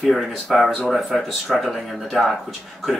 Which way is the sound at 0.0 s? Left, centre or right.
Centre.